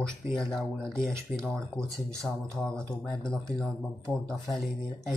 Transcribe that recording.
Most például a DSP Narkó című számot hallgatom ebben a pillanatban pont a felénél.